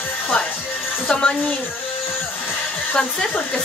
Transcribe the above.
Fire. Ну там они в конце только.